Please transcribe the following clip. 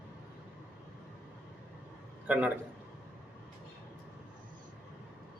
കണ്ണടയ്ക്കാം.